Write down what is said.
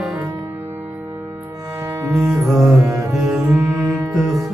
निगाह।